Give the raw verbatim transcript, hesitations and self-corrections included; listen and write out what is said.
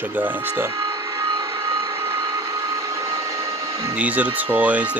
Guy and stuff. These are the toys.